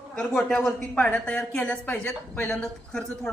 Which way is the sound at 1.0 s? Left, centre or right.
Centre.